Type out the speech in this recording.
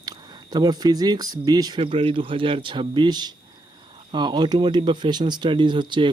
তারপর ফিজিক্স 20 ফেব্রুয়ারি 2026। অটোমোটিভ বা fashion studies হচ্ছে।